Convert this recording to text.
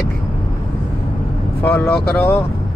Follow करो।